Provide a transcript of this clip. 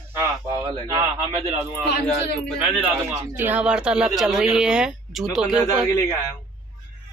हाँ पागल है। हाँ हाँ, मैं दिला दूंगा, मैं दिला दूंगा। यहाँ वार्तालाप चल रही है जूतों के ऊपर। लेके आया हूँ।